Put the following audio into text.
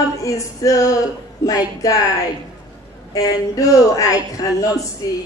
Is still my guide, and though I cannot see.